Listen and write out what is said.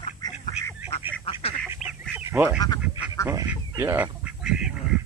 What? What? Yeah.